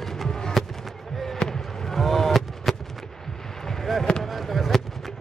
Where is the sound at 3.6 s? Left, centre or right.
Centre.